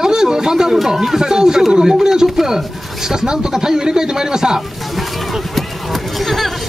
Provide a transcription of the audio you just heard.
危ないぞサンダーボルト。さあ後ろからモンゴリアンチョップ。しかしなんとか体を入れ替えてまいりました。